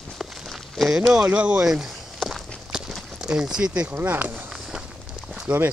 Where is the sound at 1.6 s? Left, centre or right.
Centre.